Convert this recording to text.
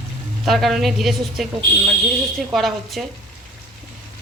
তার কারণে ধীরে সুস্থে, মানে ধীরে সুস্থে করা হচ্ছে।